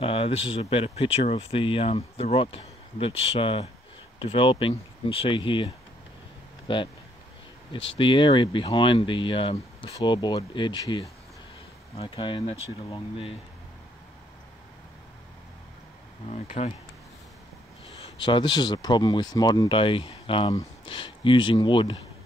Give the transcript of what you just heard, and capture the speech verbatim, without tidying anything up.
Uh, this is a better picture of the, um, the rot that's uh, developing. You can see here that it's the area behind the, um, the floorboard edge here. Okay, and that's it along there. Okay, so this is the problem with modern day um, using wood.